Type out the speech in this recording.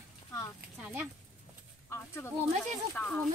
啊，产量。啊，这个我们就是我们。